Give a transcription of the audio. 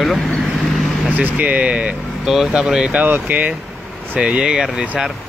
Así es que todo está proyectado que se llegue a realizar.